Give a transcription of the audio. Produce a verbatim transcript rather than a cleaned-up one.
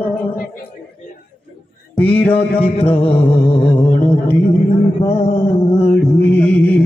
ପୀରତି ପ୍ରଣତି ବାଢ଼ି।